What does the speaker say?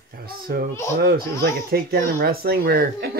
That was so close. It was like a takedown in wrestling where